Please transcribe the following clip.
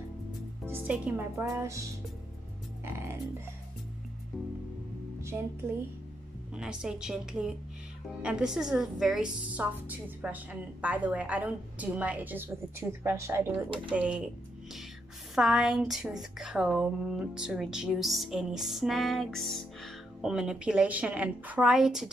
Just taking my brush and gently, when I say gently, and this is a very soft toothbrush, and by the way, I don't do my edges with a toothbrush, I do it with a fine tooth comb to reduce any snags or manipulation. And prior to